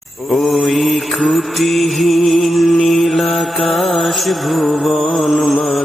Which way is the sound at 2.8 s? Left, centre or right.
Centre.